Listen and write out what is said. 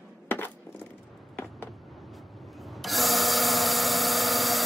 (no speech)